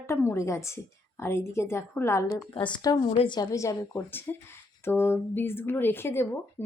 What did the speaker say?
মরে গেছে। আর এইদিকে দেখো লাল গাছটাও মরে যাবে যাবে করছে। তো বীজগুলো রেখে দেবো।